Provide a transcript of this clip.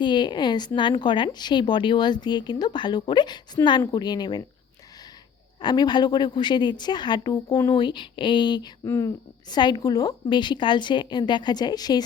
দিয়ে স্নান করান, সেই বডি ওয়াশ দিয়ে কিন্তু ভালো করে স্নান করিয়ে নেবেন। আমি ভালো করে ঘষে দিচ্ছি। হাঁটু, কনুই এই সাইডগুলো বেশি কালচে দেখা যায়, সেই।